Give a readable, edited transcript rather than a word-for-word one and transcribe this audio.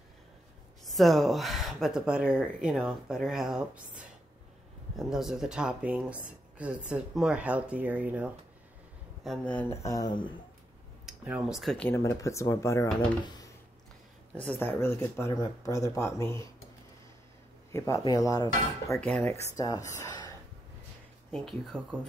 So, but the butter, you know, butter helps. And those are the toppings because it's a more healthier, you know. And then they're almost cooking. I'm going to put some more butter on them. This is that really good butter my brother bought me. He bought me a lot of organic stuff. Thank you, Coco.